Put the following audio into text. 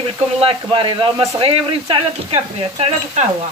لكم الله كبارين، راهما صغيورين تاع على الكافيه تاع على القهوة.